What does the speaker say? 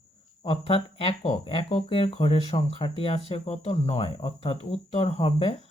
অর্থাৎ এককের ঘরের সংখ্যাটি আছে কত? 9, অর্থাৎ উত্তর হবে